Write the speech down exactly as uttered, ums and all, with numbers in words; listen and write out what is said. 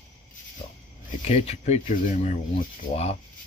So, I catch a picture of them every once in a while.